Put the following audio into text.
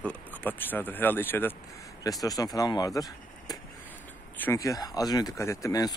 Kapatmışlardır. Herhalde içeride restorasyon falan vardır. Çünkü az önce dikkat ettim. En